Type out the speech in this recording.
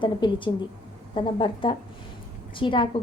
తను పిలిచింది. తన భర్త చిరాకు.